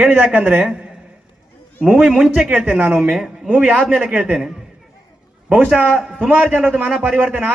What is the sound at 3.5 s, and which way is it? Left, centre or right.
Speech, right.